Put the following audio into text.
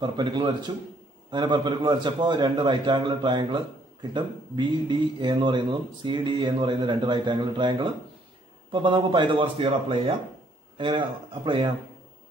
Perpendicular വരച്ചു. അങ്ങനെ perpendicular വരച്ചപ്പോൾ രണ്ട് right angle triangle കിട്ടും. BDA എന്ന് പറയുന്നതും CDA എന്ന് പറയുന്ന രണ്ട് right angle triangle. അപ്പോൾ നമുക്ക് Pythagoras theorem apply ചെയ്യാം. എങ്ങനെ അപ്ലൈ ചെയ്യാം?